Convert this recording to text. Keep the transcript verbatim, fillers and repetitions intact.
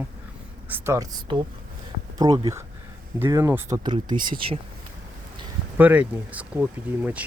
Старт-стоп. Пробіг дев'яносто три тисячі. Передні склопідіймачі.